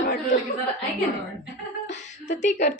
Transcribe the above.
वाटतं. जरा आहे की नाही? तर ती करते.